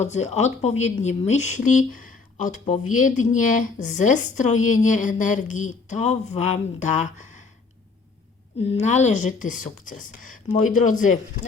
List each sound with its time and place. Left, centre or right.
0.0 s speech: left
8.6 s speech: left